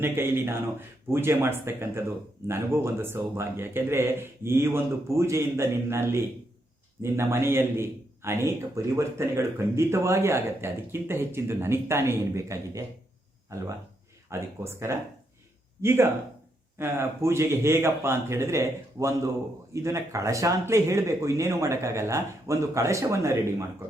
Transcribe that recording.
ಕೈಲಿ ನಾನು ಪೂಜೆ ಮಾಡಿಸ್ತಕ್ಕಂಥದ್ದು ನನಗೂ ಒಂದು ಸೌಭಾಗ್ಯ. ಯಾಕೆಂದರೆ ಈ ಒಂದು ಪೂಜೆಯಿಂದ ನಿನ್ನಲ್ಲಿ, ನಿನ್ನ ಮನೆಯಲ್ಲಿ ಅನೇಕ ಪರಿವರ್ತನೆಗಳು ಖಂಡಿತವಾಗಿ ಆಗತ್ತೆ. ಅದಕ್ಕಿಂತ ಹೆಚ್ಚಿಂದು ನನಗೆ ತಾನೇ ಏನು ಬೇಕಾಗಿದೆ ಅಲ್ವಾ? ಅದಕ್ಕೋಸ್ಕರ ಈಗ ಪೂಜೆಗೆ ಹೇಗಪ್ಪ ಅಂತ ಹೇಳಿದ್ರೆ, ಒಂದು ಇದನ್ನು ಕಳಶ ಅಂತಲೇ ಹೇಳಬೇಕು, ಇನ್ನೇನು ಮಾಡೋಕ್ಕಾಗಲ್ಲ. ಒಂದು ಕಳಶವನ್ನು ರೆಡಿ ಮಾಡ್ಕೋಬೇಕು.